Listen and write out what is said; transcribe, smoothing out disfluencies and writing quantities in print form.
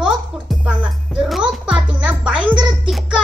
Rope கொடுத்துருப்பாங்க. இந்த rope பார்த்தீங்கன்னா பயங்கர திக்கா.